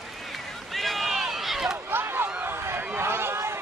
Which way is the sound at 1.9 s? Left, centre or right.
Right.